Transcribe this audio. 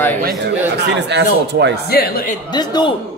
Went to I've seen his asshole twice. Yeah, look, this dude.